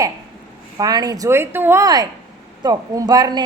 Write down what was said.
પાણી જોઈતું હોય તો કુંભારને.